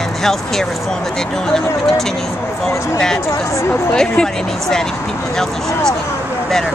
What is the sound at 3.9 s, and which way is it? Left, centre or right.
Speech, centre.